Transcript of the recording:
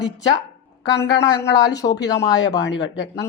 പതിച്ച കങ്കണങ്ങളാൽ ശോഭിതമായ പാണികൾ, രത്നങ്ങൾ.